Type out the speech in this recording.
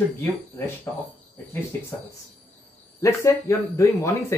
Should give rest of at least 6 hours. Let's say you are doing morning session.